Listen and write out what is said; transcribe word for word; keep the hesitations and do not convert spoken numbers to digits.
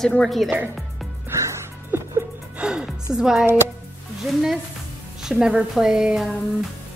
Didn't work either. This is why gymnasts should never play um,